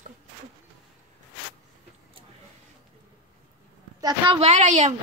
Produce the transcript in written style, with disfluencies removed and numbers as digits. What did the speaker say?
That's how bad I am.